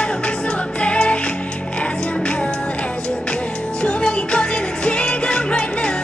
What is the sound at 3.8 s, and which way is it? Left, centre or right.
Music, centre.